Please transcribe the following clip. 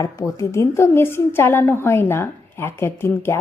আর প্রতিদিন তো মেশিন চালানো হয় না, এক একদিন গ্যাপ।